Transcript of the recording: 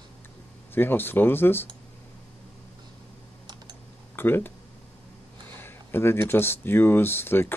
See how slow this is? Grid. And then you just use the